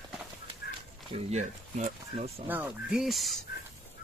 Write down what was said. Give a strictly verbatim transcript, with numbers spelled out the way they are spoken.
Okay, yeah, no, no sound. Now this.